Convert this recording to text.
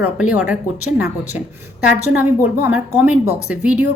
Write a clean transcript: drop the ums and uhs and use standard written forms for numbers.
Properly order করছেন না করছেন। তার জন্য আমি বলবো আমার কমেন্ট বক্সে, ভিডিও।